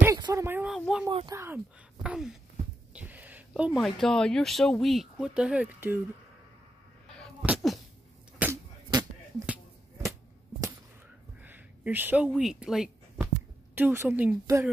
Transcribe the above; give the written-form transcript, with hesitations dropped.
Make fun of my mom one more time. Oh my god, you're so weak. What the heck, dude? You're so weak. Like, do something better.